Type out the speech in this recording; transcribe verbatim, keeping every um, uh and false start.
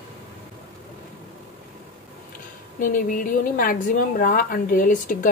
నేను ఈ వీడియోని మ్యాక్సిమం రా అండ్ రియలిస్టిక్గా.